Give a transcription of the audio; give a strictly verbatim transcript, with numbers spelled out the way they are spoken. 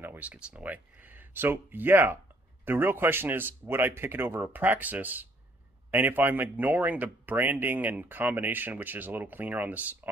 Always gets in the way. So yeah, the real question is, would I pick it over a Praxis? And if I'm ignoring the branding and combination, which is a little cleaner on this.